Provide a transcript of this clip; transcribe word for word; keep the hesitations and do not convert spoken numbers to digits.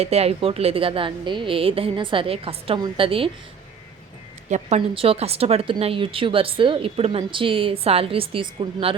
అయితే అయిపోవట్లేదు కదా అండి. ఏదైనా సరే కష్టం ఉంటుంది. ఎప్పటి నుంచో కష్టపడుతున్న యూట్యూబర్స్ ఇప్పుడు మంచి శాలరీస్ తీసుకుంటున్నారు.